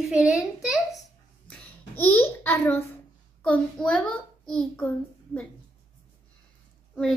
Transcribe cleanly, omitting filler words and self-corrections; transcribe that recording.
Diferentes y arroz con huevo y con.